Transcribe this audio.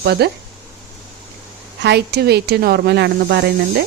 30. Height weight നോർമലാണെന്ന് പറയുന്നുണ്ട്.